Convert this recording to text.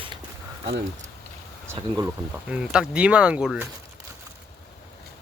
나는 작은 걸로 간다. 딱 니만한 거를.